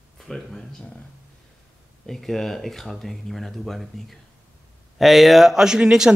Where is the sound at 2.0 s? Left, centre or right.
Centre.